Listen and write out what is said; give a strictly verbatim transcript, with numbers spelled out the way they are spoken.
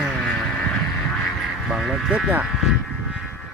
Bần lên tiếp nha.